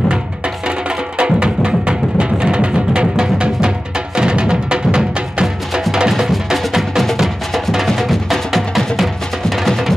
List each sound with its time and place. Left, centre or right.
0.7 s music: right; by 9.9 s centre